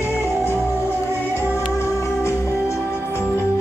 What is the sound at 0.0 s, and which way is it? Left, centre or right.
Music, left.